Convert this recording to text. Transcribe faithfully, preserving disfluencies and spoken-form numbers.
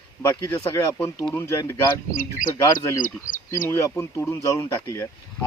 बाकीच्या सगळ्या आपण तोडून ज्या गाठ जिथं गाठ झाली होती ती मुळी आपण तोडून जाळून टाकली आहे.